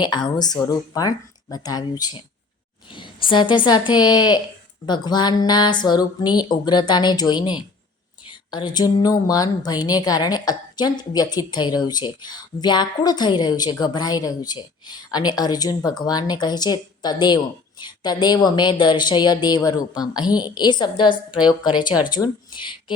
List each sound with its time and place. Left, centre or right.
0.0 s a woman's voice: centre